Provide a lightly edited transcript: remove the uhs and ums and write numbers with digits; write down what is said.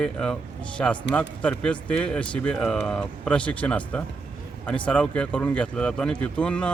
शासनातर्फेच ते शिबिर प्रशिक्षण असतं आणि सराव करून घेतला जातो आणि तिथून.